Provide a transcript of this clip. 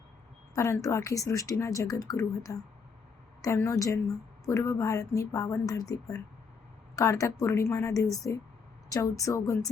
પરંતુ આખી સૃષ્ટિના જગતગુરુ હતા. તેમનો જન્મ પૂર્વ ભારતની પાવન ધરતી પર કારતક પૂર્ણિમાના દિવસે 1469.